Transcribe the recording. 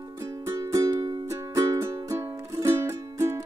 (no speech)